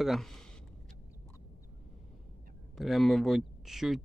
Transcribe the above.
Прям его чуть.